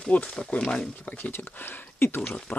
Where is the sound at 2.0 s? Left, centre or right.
Left.